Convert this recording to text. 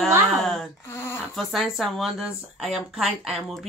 Wow. For signs and wonders, I am kind, I am obedient.